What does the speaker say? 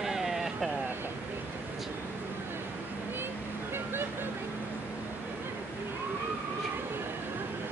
Yeah.